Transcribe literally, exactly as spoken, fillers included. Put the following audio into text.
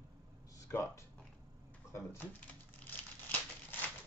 Scott Clemmensen.